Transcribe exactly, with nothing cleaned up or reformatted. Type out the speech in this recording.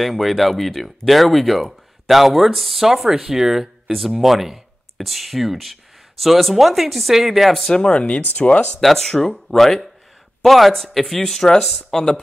Same way that we do. There we go. That word "suffer" here is money. It's huge. So it's one thing to say they have similar needs to us. That's true, right? But if you stress on the